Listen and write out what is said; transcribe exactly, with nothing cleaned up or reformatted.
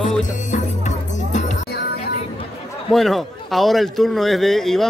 Bueno, ahora el turno es de Iván.